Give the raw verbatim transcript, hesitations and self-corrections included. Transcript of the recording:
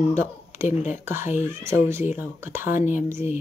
Dok ting le ka hai zo zi lo ka tha nem zi.